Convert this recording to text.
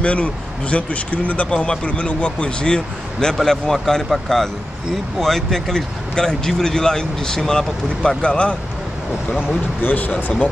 Menos 200 quilos, ainda dá pra arrumar pelo menos alguma coisinha, né, pra levar uma carne pra casa. E, pô, aí tem aquelas dívidas de lá, indo de cima lá pra poder pagar lá. Pô, pelo amor de Deus, cara, foi mó.